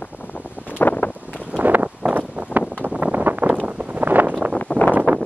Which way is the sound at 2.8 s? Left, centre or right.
Right.